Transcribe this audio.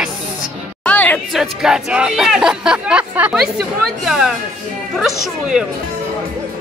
А это тетя Катя. Мы сегодня крышуем.